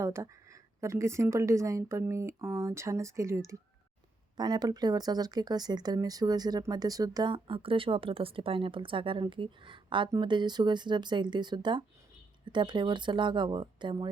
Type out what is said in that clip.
होता, कारण की सिम्पल डिझाईन पण मी छानच केली होती. पायनॅपल फ्लेवरचा जर केक असेल तर मी शुगर सिरपमध्ये सुद्धा क्रश वापरत असते पायनॅपलचा, कारण की आतमध्ये जे शुगर सिरप जाईल ते सुद्धा त्या फ्लेवरचं लागावं त्यामुळे.